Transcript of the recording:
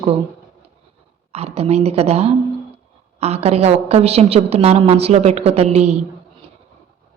అర్థమైంది కదా? ఆఖరిగా ఒక్క విషయం చెబుతున్నాను, మనసులో పెట్టుకో తల్లి.